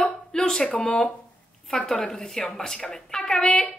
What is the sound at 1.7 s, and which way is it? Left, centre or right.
A woman's voice, centre.